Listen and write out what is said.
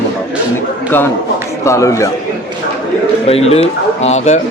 നിൽക്കാൻ സ്ഥലമില്ല. ട്രെയിനിൽ ആകെ.